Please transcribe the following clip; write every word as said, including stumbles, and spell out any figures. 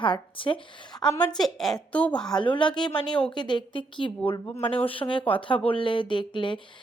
হাঁটছে। আমার যে এত ভালো লাগে মানে ওকে দেখতে, কি বলবো, মানে ওর সঙ্গে কথা বললে, দেখলে।